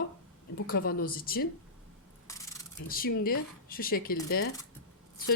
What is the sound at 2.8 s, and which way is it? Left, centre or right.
A woman's voice, left.